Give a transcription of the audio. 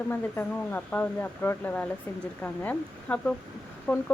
வந்திருக்காங்க. அவங்க அப்பா வந்து அப்ராடில் வேலை செஞ்சுருக்காங்க. அப்புறம் பொன்.